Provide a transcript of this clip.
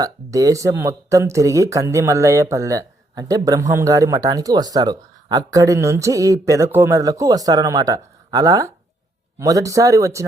దేశం మొత్తం తిరిగి కందిమల్లయ్యపల్లె అంటే బ్రహ్మం గారి మఠానికి వస్తారు. అక్కడి నుంచి ఈ పెదకోమెర్లకు వస్తారన్నమాట. అలా మొదటిసారి వచ్చిన.